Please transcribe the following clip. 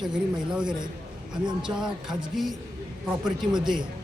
घरी महिला वगैरे आहेत. आम्ही आमच्या खाजगी प्रॉपर्टीमध्ये.